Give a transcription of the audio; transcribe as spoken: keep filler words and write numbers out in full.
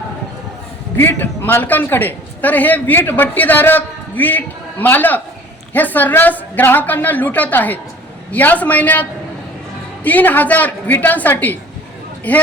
वीट मालकांकडे. तर हे वीट भट्टीधारक, वीट मालक हे सर्रास ग्राहकांना लुटत आहेत. याच महिन्यात तीन हजार विटांसाठी हे.